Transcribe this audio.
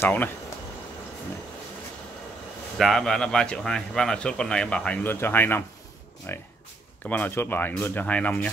6 này. Giá bán là 3,2 triệu. Bác nào chốt con này em bảo hành luôn cho 2 năm. Đấy. Các bác nào chốt bảo hành luôn cho 2 năm nhé.